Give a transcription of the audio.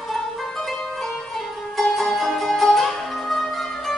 (no speech)